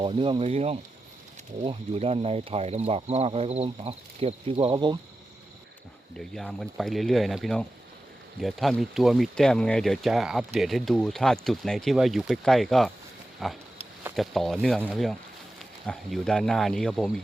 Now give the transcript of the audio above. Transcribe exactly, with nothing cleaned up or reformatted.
อเนื่องเลยพี่น้อง โอ้อยู่ด้านในถ่ายลำบากมากเลยครับผมเอาเก็บดีกว่าครับผม เดี๋ยวยามกันไปเรื่อยๆนะพี่น้อง เดี๋ยวถ้ามีตัวมีแต้มไง เดี๋ยวจะอัปเดตให้ดูถ้าจุดไหนที่ว่าอยู่ใกล้ๆก็ อ่ะ จะต่อเนื่องนะพี่น้อง อ่ะอยู่ด้านหน้านี้ครับผมอีก